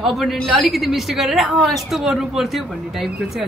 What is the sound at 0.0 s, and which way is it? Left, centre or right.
A woman's voice, centre.